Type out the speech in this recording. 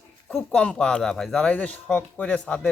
খুব কম পাওয়া যায় ভাই, যারা এই যে শখ করে ছাদে।